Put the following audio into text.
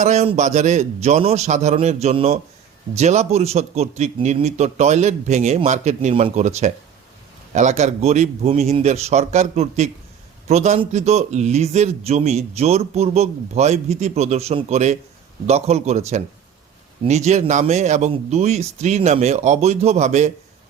নারায়ণ বাজারে জনসাধারণের জন্য জেলা পরিষদ কর্তৃক নির্মিত টয়লেট ভেঙে মার্কেট নির্মাণ করেছে। এলাকার গরিব ভূমিহীনদের সরকার কর্তৃক প্রদানকৃত লিজের জমি জোরপূর্বক ভয়ভীতি প্রদর্শন করে দখল করেছেন। নিজের নামে এবং দুই স্ত্রীর নামে অবৈধভাবে।